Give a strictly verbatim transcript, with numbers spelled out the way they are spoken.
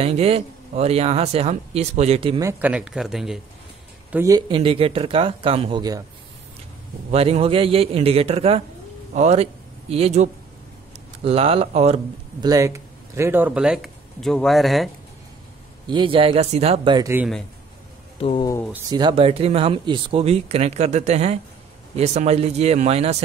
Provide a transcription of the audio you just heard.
जाएंगे और यहाँ से हम इस पॉजिटिव में कनेक्ट कर देंगे। तो ये इंडिकेटर का काम हो गया, वायरिंग हो गया ये इंडिकेटर का। और ये जो लाल और ब्लैक, रेड और ब्लैक जो वायर है ये जाएगा सीधा बैटरी में। तो सीधा बैटरी में हम इसको भी कनेक्ट कर देते हैं। ये समझ लीजिए माइनस।